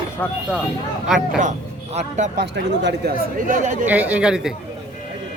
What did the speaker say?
সাতটা। আটটা। আটটা, পাঁচটা কিন্তু গাড়িতে আছে। এই গাড়িতে।